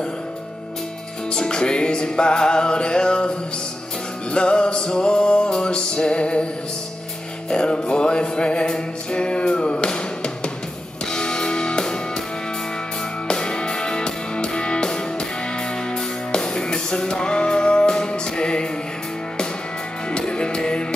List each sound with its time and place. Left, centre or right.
1.3 s music: centre
7.4 s music: left
13.3 s music: centre
20.1 s music: left